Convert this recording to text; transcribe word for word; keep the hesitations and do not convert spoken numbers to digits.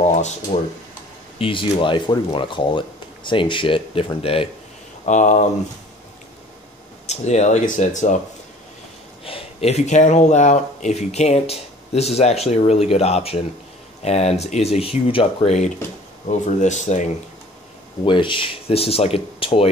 Ross or Easy Life, whatever you want to call it. Same shit, different day. Um, yeah, like I said, so if you can hold out, if you can't, this is actually a really good option and is a huge upgrade over this thing, which this is like a toy.